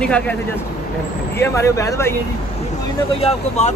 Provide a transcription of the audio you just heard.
खा के ऐसे जस्ट। ये हमारे उबैद भाई हैं जी, कोई ना कोई आपको बात।